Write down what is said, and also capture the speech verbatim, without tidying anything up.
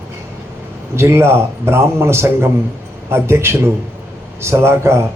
జిల్లా బ్రాహ్మణ సంఘం అధ్యక్షులు సలాక.